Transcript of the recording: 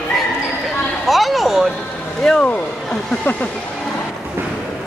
Hallod? Jó.